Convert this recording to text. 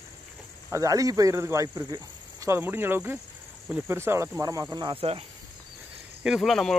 அது அழுகி போயிடுறதுக்கு வாய்ப்பு இருக்குது. ஸோ அதை முடிஞ்ச அளவுக்கு கொஞ்சம் பெருசாக வளர்த்து மரமாக்கணும்னு ஆசை. இது ஃபுல்லாக நம்மளோட.